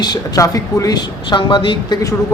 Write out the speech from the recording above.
Traffic police, সাংবাদিক থেকে শুরু।